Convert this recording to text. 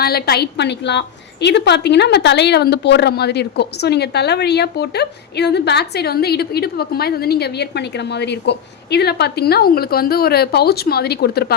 இல்லை டைட் பண்ணிக்கலாம். இது பார்த்தீங்கன்னா நம்ம தலையில் வந்து போடுற மாதிரி இருக்கும். ஸோ நீங்கள் தலை வழியாக போட்டு இது வந்து பேக் சைடு வந்து இடுப்பு பக்கமாக இது வந்து நீங்கள் வியர் பண்ணிக்கிற மாதிரி இருக்கும். இதில் பார்த்தீங்கன்னா உங்களுக்கு வந்து ஒரு பவுச் மாதிரி கொடுத்துருப்பாங்க.